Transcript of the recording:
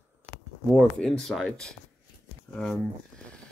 More of insight.